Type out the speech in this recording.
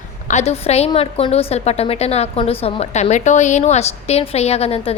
ಅದು ಫ್ರೈ ಮಾಡಿಕೊಂಡು ಸ್ವಲ್ಪ ಟೊಮೆಟೊನ ಹಾಕ್ಕೊಂಡು, ಟೊಮೆಟೊ ಏನು ಅಷ್ಟೇನು ಫ್ರೈ ಆಗೋದಂಥದ್ದು.